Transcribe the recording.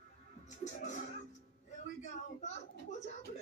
Here we go. What's happening?